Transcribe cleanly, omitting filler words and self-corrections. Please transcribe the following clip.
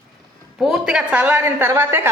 పూర్తిగా చల్లారిన తర్వాతే.